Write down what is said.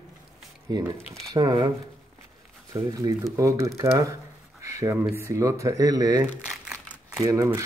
הנה, עכשיו צריך לדאוג לכך שהמסילות האלה תהיינה.